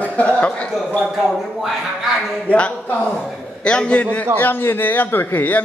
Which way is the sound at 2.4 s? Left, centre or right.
Left.